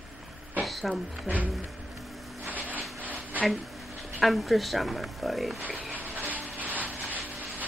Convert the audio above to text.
Something. I'm just on my bike.